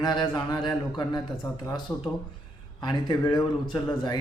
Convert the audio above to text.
येणाऱ्या जाणाऱ्या लोकांना त्याचा त्रास होतो आणि ते वेळेवर उचललं जाईल.